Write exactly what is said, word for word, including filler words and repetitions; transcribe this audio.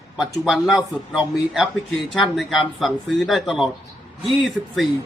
ปัจจุบันล่าสุดเรามีแอปพลิเคชันในการสั่งซื้อได้ตลอด ยี่สิบสี่